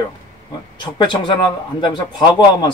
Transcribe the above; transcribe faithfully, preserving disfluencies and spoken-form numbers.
어? 적폐청산한다면서 과거와만.